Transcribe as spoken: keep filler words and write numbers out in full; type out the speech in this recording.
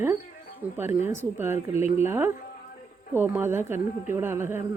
பாருங்கள், சூப்பராக இருக்குது இல்லைங்களா? கோமாதான் கண்ணுக்குட்டியோட அழகாக.